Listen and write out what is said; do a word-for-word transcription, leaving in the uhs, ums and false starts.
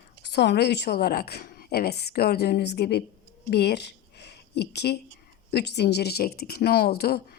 Sonra üç olarak. Evet, gördüğünüz gibi bir, iki, üç zinciri çektik. Ne oldu?